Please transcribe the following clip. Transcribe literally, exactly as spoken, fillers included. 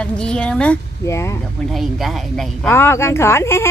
Ăn viên đó. Dạ. Gặp mình hay cái này. Ồ, con khển.